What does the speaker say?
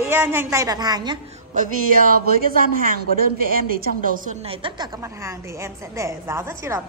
Nhanh tay đặt hàng nhé. Bởi vì với cái gian hàng của đơn vị em thì trong đầu xuân này tất cả các mặt hàng thì em sẽ để giá rất chi là.